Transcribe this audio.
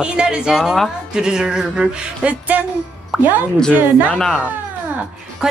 気になる充電はドゥルルルルルじゃん、47。こ